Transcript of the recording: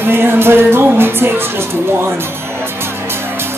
Man, but it only takes just one.